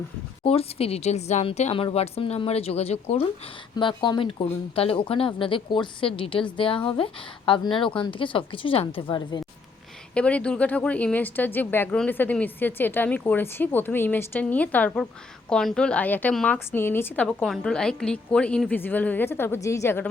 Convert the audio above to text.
Course fee details জানতে আমার WhatsApp নাম্বারে যোগাযোগ করুন বা কমেন্ট করুন, তাহলে ওখানে আপনাদের কোর্সের ডিটেলস দেওয়া হবে, আপনারা ওখান থেকে সব কিছু জানতে পারবেন। এবার এই দুর্গা ঠাকুরের ইমেজটা যে ব্যাকগ্রাউন্ডের সাথে মিশে যাচ্ছে, এটা আমি করেছি। প্রথমে ইমেজটা নিয়ে তারপর কন্ট্রোল I, একটা মার্কস নিয়ে নিয়েছি, তারপর control I click করে ইনভিজিবল হয়ে গেছে। তারপর যেই জায়গাটা